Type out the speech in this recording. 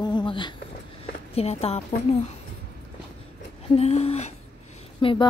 Mga tinatapon, oh. Hala. May